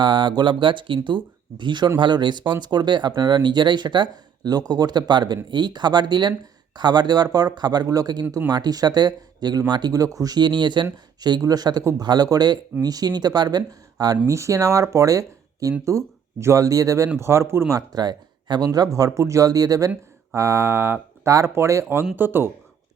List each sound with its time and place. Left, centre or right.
0.0 s speech: right
10.9 s speech: right
14.3 s speech: right
17.7 s speech: right
18.6 s speech: right
21.2 s speech: right